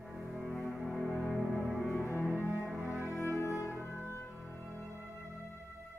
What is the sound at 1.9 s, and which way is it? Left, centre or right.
Cello, left.